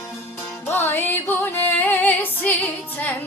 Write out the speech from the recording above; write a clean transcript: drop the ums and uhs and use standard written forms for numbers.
Vay bu ne sitem.